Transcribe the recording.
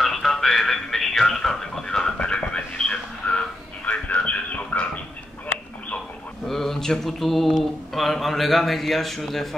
Ajutat pe elevii mei și ajutați în continuare pe elevii medieșeni să învețe acest joc al minții. Cum s-au comportat? Începutul, am legat Mediașul de fapt.